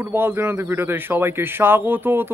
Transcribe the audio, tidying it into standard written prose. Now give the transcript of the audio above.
Football দুরন্ত ভিডিওতে সবাইকে স্বাগত। তো।